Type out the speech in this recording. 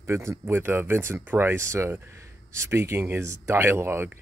With Vincent Price speaking his dialogue.